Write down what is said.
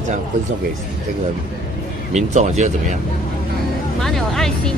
这样分送给这个民众，你觉得怎么样？蛮有爱心。